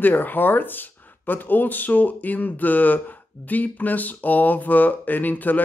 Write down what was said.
Their hearts, but also in the deepness of an intellectual.